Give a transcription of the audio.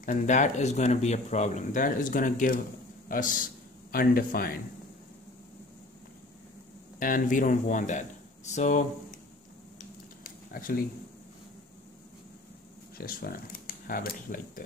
And that is going to be a problem. That is going to give us undefined, and we don't want that. So actually, just want to have it like this.